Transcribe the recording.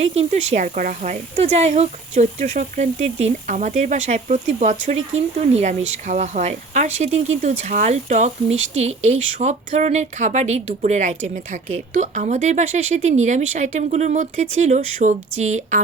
কিন্তু শেয়ার করা হয়। তো যাই হোক, চৈত্র সংক্রান্তির দিন আমাদের বাসায় প্রতি বছরই কিন্তু নিরামিষ খাওয়া হয়। আর সেদিন কিন্তু ঝাল, টক, মিষ্টি এই সব ধরনের খাবারই দুপুরের আইটেমে থাকে। তো আমাদের বাসায় সেদিন নিরামিষ আইটেমগুলোর মধ্যে ছিল সবজি,